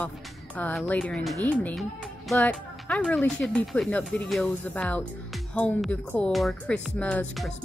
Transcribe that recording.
Later in the evening, but I really should be putting up videos about home decor, Christmas.